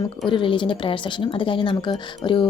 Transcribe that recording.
നമുക്ക് ഒരു റിലീജിയന്റെ പ്രെയർ സെഷനും അത് കഴിഞ്ഞ് നമുക്ക് ഒരു